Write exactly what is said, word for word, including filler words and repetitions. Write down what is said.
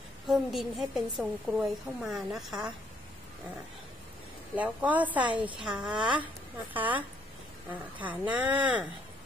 เพิ่มดินให้เป็นทรงกรวยเข้ามานะคะ แล้วก็ใส่ขานะคะ ขาหน้า